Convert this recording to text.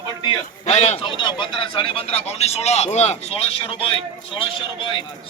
12, 14, 15, 15.5, 5.75, 16, 1600 रुपये, 1600 रुपये.